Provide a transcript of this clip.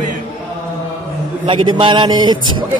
Lagi di mana nih? Oke.